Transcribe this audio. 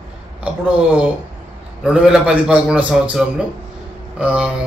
అప్పుడు 2010-11 సంవత్సరంలో.